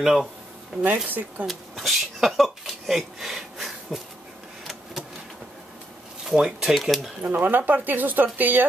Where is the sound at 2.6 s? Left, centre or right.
Centre.